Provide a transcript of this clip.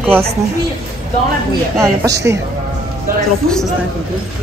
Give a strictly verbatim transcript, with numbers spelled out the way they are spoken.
Классно. Ладно, пошли. Тропку создать.